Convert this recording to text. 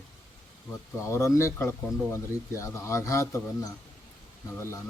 ಇವತ್ತು ಅವರನ್ನೇ ಕಳ್ಕೊಂಡು ಒಂದು ರೀತಿಯಾದ ಆಘಾತವನ್ನು ನಾವೆಲ್ಲ.